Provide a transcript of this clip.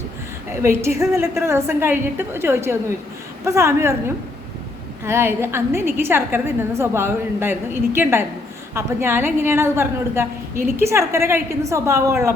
Wait ചെയ്തെന്നല്ല, ഇത്ര ദിവസം കഴിഞ്ഞിട്ട് ചോദിച്ചതെന്ന് ചോദിച്ചു. അപ്പോൾ സ്വാമി പറഞ്ഞു, അതായത് അന്ന് എനിക്ക് ശർക്കര തിന്നുന്ന സ്വഭാവം ഉണ്ടായിരുന്നു, എനിക്കുണ്ടായിരുന്നു. അപ്പം ഞാൻ എങ്ങനെയാണ് അത് പറഞ്ഞു കൊടുക്കുക? എനിക്ക് ശർക്കര കഴിക്കുന്ന സ്വഭാവം.